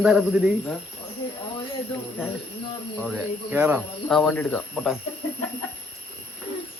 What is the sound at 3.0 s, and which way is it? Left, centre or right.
Speech, centre.